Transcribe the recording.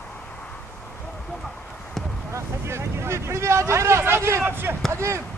Прими один раз, один! Один!